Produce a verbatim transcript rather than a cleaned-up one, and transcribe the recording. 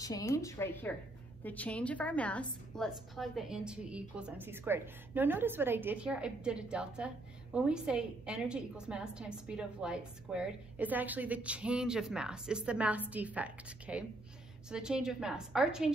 Change right here. The change of our mass, let's plug that into E equals M C squared. Now notice what I did here. I did a delta. When we say energy equals mass times speed of light squared, it's actually the change of mass. It's the mass defect, okay? So the change of mass. Our change